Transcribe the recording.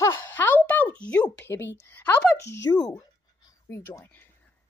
How about you, Pibby? How about you rejoin?